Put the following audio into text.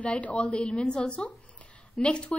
Write all the elements also. Next.